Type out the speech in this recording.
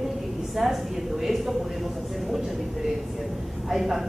Que quizás viendo esto podemos hacer muchas diferencias. Hay